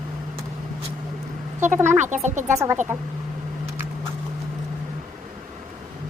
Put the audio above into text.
हे तर तुम्हाला माहिती असेल, पिझ्झासोबत येतं.